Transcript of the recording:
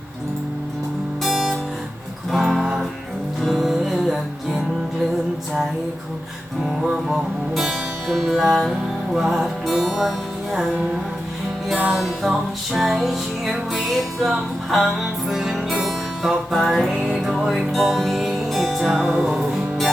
ความเยือกเย็นกลืนใจคนมัวบ่ฮู้กำลังหวาดกลัวอิหยัง ย้านต้องใช้ชีวิตลำพังฝืนอยู่ต่อไปโดยบ่มีเจ้า